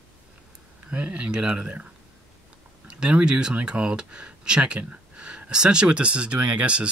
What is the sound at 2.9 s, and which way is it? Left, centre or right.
Speech, right.